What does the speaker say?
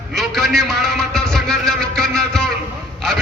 लोकांनी माढा मतदारसंघातल्या लोकांना जाऊन.